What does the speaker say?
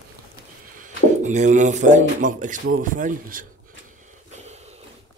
I'm here with my friend, my explorer friends.